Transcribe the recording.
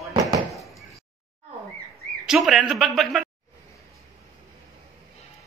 चुप रहने तो बक बक बक।